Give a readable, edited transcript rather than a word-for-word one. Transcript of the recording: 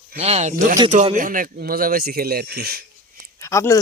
না, দুঃখিত আমি। অনেক মজা পাইছি খেলে আর কি। আপনাদের।